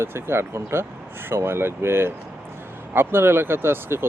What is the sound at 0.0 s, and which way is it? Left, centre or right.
Speech, right.